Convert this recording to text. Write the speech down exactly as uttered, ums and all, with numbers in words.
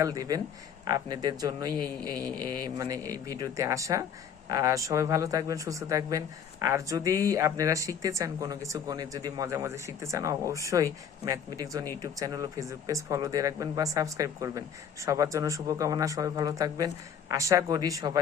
দিবেন। আপনাদের জন্যই এই এই এই মানে এই ভিডিওতে আসা। আর সবাই ভালো থাকবেন, সুস্থ থাকবেন। আর যদি আপনারা শিখতে চান কোনো কিছু, গণিত যদি মজা মজা শিখতে চান, অবশ্যই mathematics zone YouTube channel ও Facebook page follow দিয়ে রাখবেন বা সাবস্ক্রাইব করবেন। সবার জন্য শুভকামনা, সবাই ভালো থাকবেন। আশা করি সবাই।